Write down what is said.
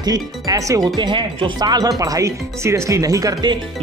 ऐसे होते हैं जो साल भर पढ़ाई सीरियसली नहीं करते।